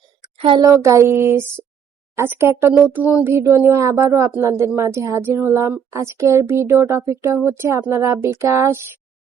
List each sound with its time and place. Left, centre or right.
0.2 s a sound: right
0.6 s child singing: right
2.7 s speech: right
3.2 s child singing: right